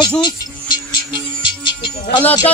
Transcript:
خصوص علاقہ۔